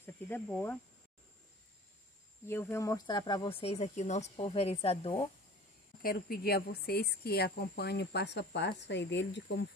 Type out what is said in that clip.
Essa vida é boa. E eu venho mostrar para vocês aqui o nosso pulverizador. Quero pedir a vocês que acompanhem o passo a passo aí dele, de como